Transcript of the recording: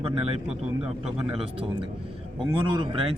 నెల అయిపోతుంది, అక్టోబర్ నెల వస్తుంది. పుంగనూరు బ్రాంచ్.